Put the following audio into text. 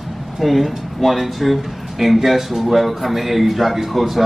Whom 1 and 2. And guess who? Whoever come in here, you drop your coats off.